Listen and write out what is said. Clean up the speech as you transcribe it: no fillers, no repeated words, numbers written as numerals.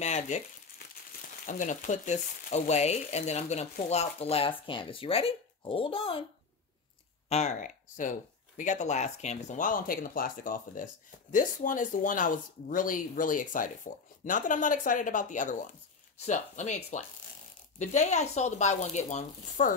Magic. I'm going to put this away and then I'm going to pull out the last canvas. You ready? Hold on. All right. So we got the last canvas, and while I'm taking the plastic off of this, this one is the one I was really, really excited for. Not that I'm not excited about the other ones. So let me explain. The day I saw the buy one, get one first,